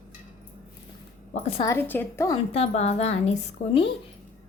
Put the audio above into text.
ఒకసారి చేత్తో అంతా బాగా అనేసుకొని.